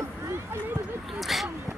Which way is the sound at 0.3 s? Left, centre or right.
Right.